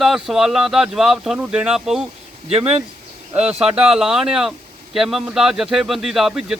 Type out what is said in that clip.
دا سوالاں دا جواب تہانوں دینا پؤ۔ جیویں ساڈا اعلان آ کے ایم ایم دا جتھے بندی دا وی۔